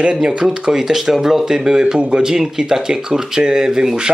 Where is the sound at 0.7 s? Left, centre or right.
Centre.